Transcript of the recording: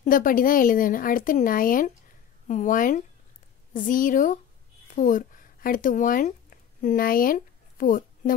இந்த படி தான் எழுதணும். அடுத்து 9 1 0 4, அடுத்து 1 9 4. இந்த